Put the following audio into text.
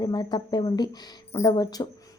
మన తప్పే ఉండి ఉండవచ్చు.